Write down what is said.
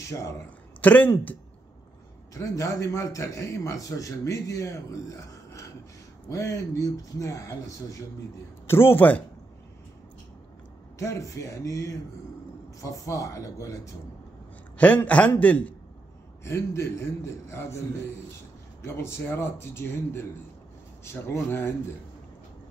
الشارع. ترند. ترند هذه مالت الحين، مال ال social media. وين جبتنا على ال social media؟ تروفه. ترف يعني ففاع على قولتهم. هندل. هندل، هندل هذا اللي قبل سيارات تجي هندل، يشغلونها هندل.